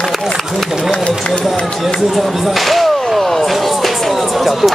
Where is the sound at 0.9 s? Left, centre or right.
Left.